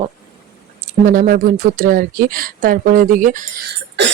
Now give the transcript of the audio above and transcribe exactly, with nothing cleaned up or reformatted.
মানে আমার বোন পুত্রে আর কি। তারপরে এদিকে।